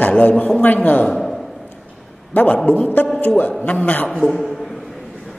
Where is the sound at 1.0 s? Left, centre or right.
Centre.